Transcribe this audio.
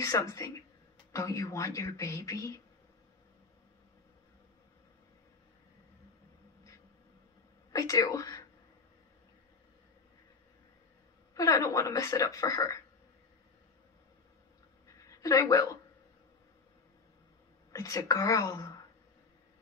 Something. Don't you want your baby? I do. But I don't want to mess it up for her. And I will. It's a girl.